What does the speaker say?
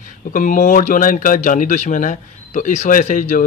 क्योंकि मोर जो ना इनका जानी दुश्मन है, तो इस वजह से जो।